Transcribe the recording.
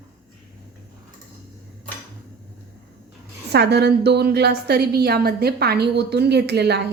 साधारण 2 ग्लास तरी मी यामध्ये पाणी ओतून घेतलेलं आहे.